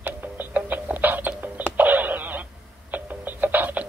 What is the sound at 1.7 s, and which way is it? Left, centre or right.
Radio, right.